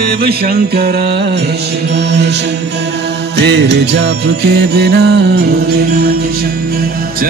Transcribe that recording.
Shankara, तेरे जाप के बिना।